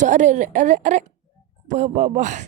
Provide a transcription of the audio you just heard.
అరే అరే అరే అరే బాబా.